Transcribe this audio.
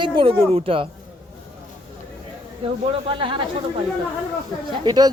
অনেক বড় গরু ওটা। কেউ বড় পালে হারা ছোট পালে। এটা।